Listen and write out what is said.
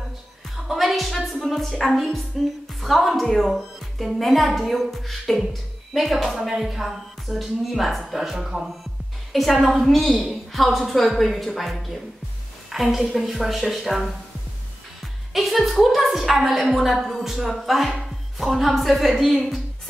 Und wenn ich schwitze, benutze ich am liebsten Frauendeo, denn Männerdeo stinkt. Make-up aus Amerika sollte niemals nach Deutschland kommen. Ich habe noch nie How to Twerk bei YouTube eingegeben. Eigentlich bin ich voll schüchtern. Ich find's gut, dass ich einmal im Monat blute, weil Frauen haben's ja verdient.